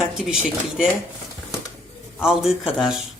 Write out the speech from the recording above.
Dikkatli bir şekilde aldığı kadar.